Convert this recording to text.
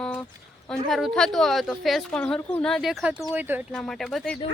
અંધારું થતું હોય તો ફેસ પણ હરખું ના દેખાતું હોય, તો એટલા માટે બતાવી દઉં.